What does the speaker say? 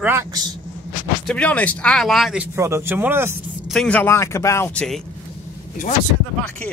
Racks. To be honest, I like this product, and one of the things I like about it is when I sit at the back here,